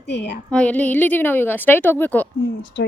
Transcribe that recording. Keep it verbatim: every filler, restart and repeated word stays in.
ಹಾಂ, ಎಲ್ಲಿ ಇಲ್ಲಿದ್ದೀವಿ ನಾವು ಈಗ. ಸ್ಟ್ರೈಟ್ ಹೋಗ್ಬೇಕು. ಹ್ಞೂ.